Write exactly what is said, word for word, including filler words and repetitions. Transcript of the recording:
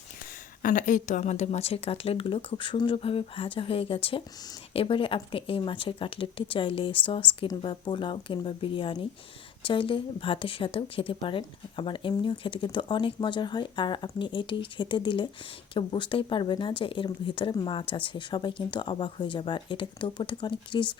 আর এই তো আমাদের মাছের কাটলেটগুলো খুব সুন্দরভাবে ভাজা হয়ে গেছে। এবারে আপনি এই মাছের কাটলেটটি চাইলে সস কিংবা পোলাও কিংবা বিরিয়ানি, চাইলে ভাতের সাথেও খেতে পারেন, আবার এমনিও খেতে কিন্তু অনেক মজার হয়। আর আপনি এটি খেতে দিলে কেউ বুঝতেই পারবে না যে এর ভিতরে মাছ আছে, সবাই কিন্তু অবাক হয়ে যাবে। আর এটা কিন্তু উপর থেকে অনেক ক্রিসপি।